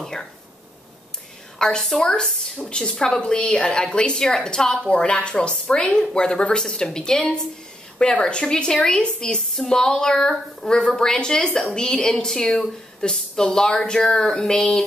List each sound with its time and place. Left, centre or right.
0.0 s a sound: centre
1.6 s speech: centre
2.2 s speech: centre
2.7 s a woman's voice: centre